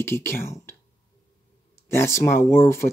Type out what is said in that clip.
It count. That's my word for